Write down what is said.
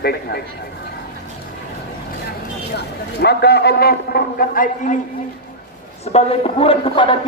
Baiknya. Maka Allah menurunkan ayat ini sebagai teguran kepada